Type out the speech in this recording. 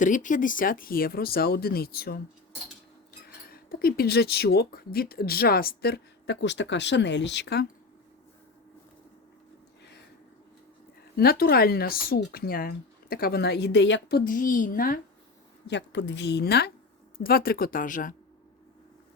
3,50 євро за одиницю. Такий піджачок від Juster, також така шанелечка. Натуральна сукня, така вона йде як подвійна, два трикотажа.